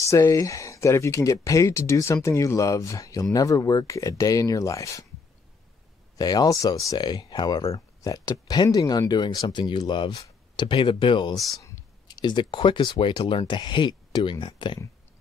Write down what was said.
Say that if you can get paid to do something you love, you'll never work a day in your life. They also say, however, that depending on doing something you love to pay the bills is the quickest way to learn to hate doing that thing.